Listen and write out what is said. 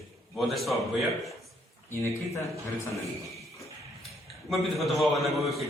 Владислав Бояк і Никита Грицаненко. Ми підготували невеликий